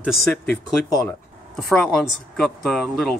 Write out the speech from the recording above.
Deceptive clip on it. The front one's got the little